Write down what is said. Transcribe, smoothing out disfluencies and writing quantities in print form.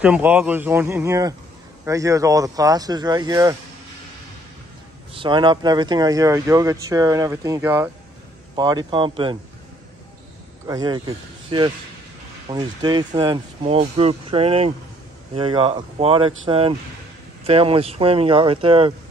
Gymblog is on in here. Right here is all the classes right here. Sign up and everything right here. A yoga chair and everything you got. Body pump, and right here you can see us on these dates, and then small group training. Here you got aquatics and family swim you got right there.